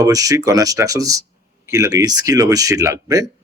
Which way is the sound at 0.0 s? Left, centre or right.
Centre.